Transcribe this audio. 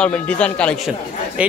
পারবেন design collection. এই।